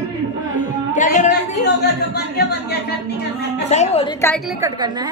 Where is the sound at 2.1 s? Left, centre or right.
Left.